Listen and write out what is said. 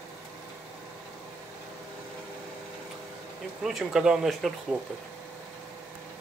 И включим, когда он начнет хлопать.